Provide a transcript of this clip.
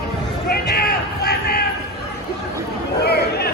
Right now! Flat down!